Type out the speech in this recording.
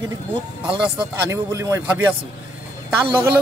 বহুত ভাল ৰাস্তাত আনিব বুলি মই ভাবি আছোঁ। তাৰ লগে লগে।